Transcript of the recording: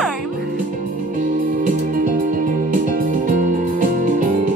Arm.